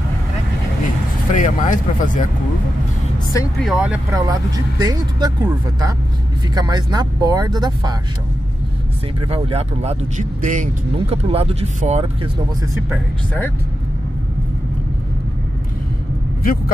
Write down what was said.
Isso, freia mais para fazer a curva. Sempre olha para o lado de dentro da curva, tá? E fica mais na borda da faixa, ó. Sempre vai olhar para o lado de dentro, nunca para o lado de fora, porque senão você se perde, certo? Viu que o